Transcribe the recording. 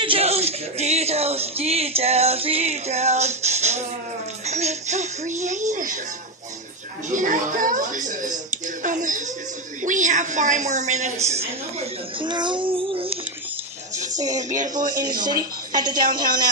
Details, details, details, details. It's so creative. Can I go? We have 5 more minutes. No. Beautiful in the city at the downtown.